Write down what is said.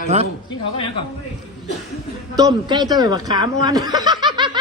ฮะ กินเขาก็ยังก่อน ต้มไก่เจ้าแบบขามอ่อน